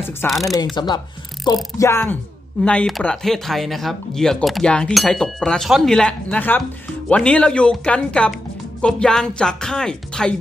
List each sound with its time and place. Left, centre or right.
0.2 s speech: centre
0.7 s speech: centre